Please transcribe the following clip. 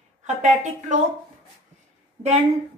Hepatic lobe, then.